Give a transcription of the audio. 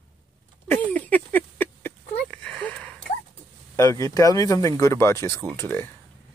Click, click, click. Okay, tell me something good about your school today.